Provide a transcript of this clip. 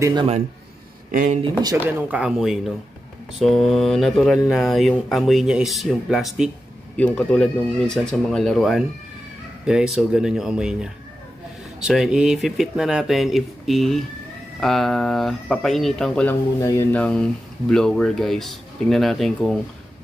Din naman. And hindi siya ganun kaamoy, no? So, natural na yung amoy niya is yung plastic. Yung katulad nung minsan sa mga laruan. Guys, so ganun yung amoy niya. So, yun, i-fit na natin. Papainitan ko lang muna yun ng blower, guys. Tingnan natin kung